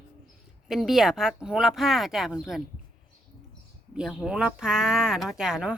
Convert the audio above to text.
เป็นเบี้ยผักโหระพาจ้าเพื่อนๆเบี้ยโหระพาเนาะจ้าเนาะ